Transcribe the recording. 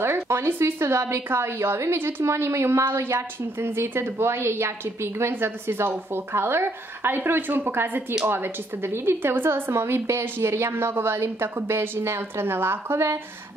Oni su isto dobri kao i ovi, međutim oni imaju malo jači intenzitet boje i jači pigment, zato se zovu full color. Ali prvo ću vam pokazati ove, čisto da vidite. Uzela sam ovi bež jer ja mnogo volim tako bež i neutralne lakove.